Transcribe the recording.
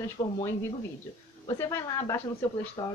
Transformou em Vigo Vídeo. Você vai lá, baixa no seu Play Store.